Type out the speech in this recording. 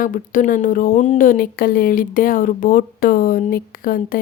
ಆಗ್ಬಿಡ್ತು. ನಾನು ರೌಂಡ್ ನೆಕ್ಕಲ್ಲಿ ಹೇಳಿದ್ದೆ, ಅವರು ಬೋಟ್ ನೆಕ್ ಅಂತ.